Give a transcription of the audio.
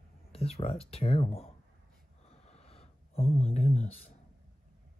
This writes terrible. Oh my goodness.